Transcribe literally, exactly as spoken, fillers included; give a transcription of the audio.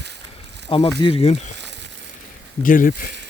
Ama bir gün gelip.